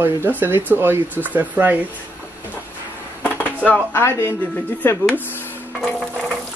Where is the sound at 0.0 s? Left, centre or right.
Right.